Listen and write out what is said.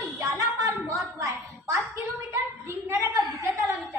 याला फार महत्व आहे. 5 किलोमीटर जिंकणाऱ्या का विजेत्याला विचार.